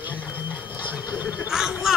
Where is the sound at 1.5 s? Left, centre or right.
Centre.